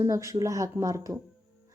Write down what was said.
अक्षूला हाक मारतो.